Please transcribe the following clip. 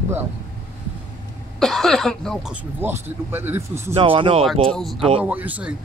Well, no, because we've lost. It don't make any difference, does it? No, I know, but I know what you're saying.